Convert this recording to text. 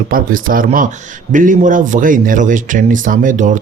Park વિસ્તારમાં Bilimora Waghai narrow gauge ટ્રેનની સામે દોડતા.